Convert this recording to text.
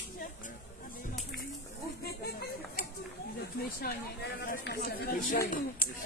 Vous êtes méchants. Méchants.